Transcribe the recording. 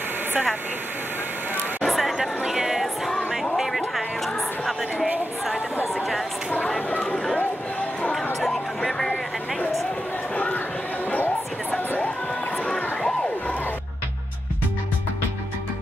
So happy. Sunset definitely is one of my favorite times of the day, so I definitely suggest if you're gonna come to the Mekong River at night, see the sunset. It's beautiful.